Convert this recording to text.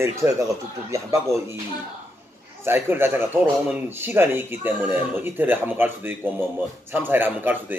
내일 저가고 쭉쭉 한 바퀴 이 사이클 자체가 돌아오는 시간이 있기 때문에 뭐 이틀에 한 번 갈 수도 있고 뭐 3, 4일에 한 번 갈 수도.